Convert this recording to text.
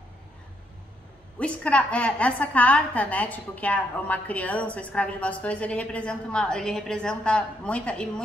Essa carta, né, tipo, que é uma criança, o escravo de bastões, ele representa muita e